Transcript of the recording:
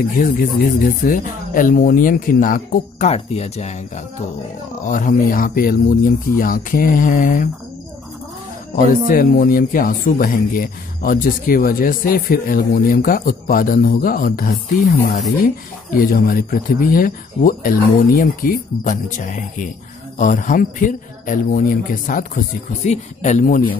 घिस घिस घिस घिस एल्युमिनियम की नाक को काट दिया जाएगा। तो और हमें यहाँ पे एल्युमिनियम की आंखें हैं और इससे एल्युमिनियम के आंसू बहेंगे और जिसकी वजह से फिर एल्युमिनियम का उत्पादन होगा और धरती हमारी, ये जो हमारी पृथ्वी है वो एल्युमिनियम की बन जाएगी और हम फिर एल्युमिनियम के साथ खुशी खुशी एल्युमिनियम।